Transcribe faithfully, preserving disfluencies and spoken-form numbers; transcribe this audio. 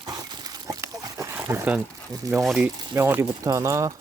일단 명어리, 명어리부터 하나.